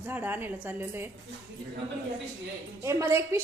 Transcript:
झाडं आणायला चाललेलो आहे. ए, मला एक.